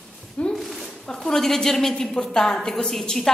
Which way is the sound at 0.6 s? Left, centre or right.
Centre.